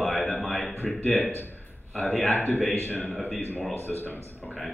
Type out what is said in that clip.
That might predict the activation of these moral systems, okay?